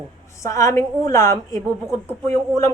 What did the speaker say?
Sa aming ulam, ibubukod ko po yung ulam.